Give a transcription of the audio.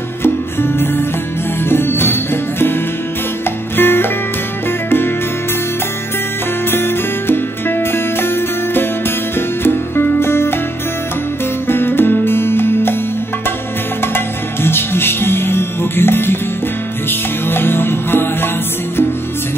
Geçmiş değil bugün gibi yaşıyorum hala seni.